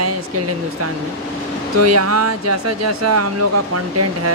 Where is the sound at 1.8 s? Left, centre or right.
Right.